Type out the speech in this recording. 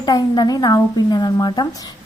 అయిందని నా ఒపీనియన్ అనమాట.